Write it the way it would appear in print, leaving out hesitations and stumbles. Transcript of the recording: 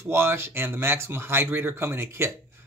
Wash and the Maximum Hydrator come in a kit.